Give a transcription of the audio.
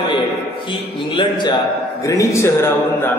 वेळ ही इंग्लंडच्या ग्रीनिच शहरावरून जाणार.